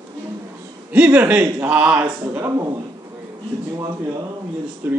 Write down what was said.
River Raid. Ah, esse jogo era bom, hein? Você tinha um avião e ia destruir.